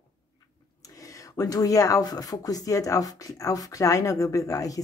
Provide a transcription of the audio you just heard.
Und du hier fokussiert auf kleinere Bereiche.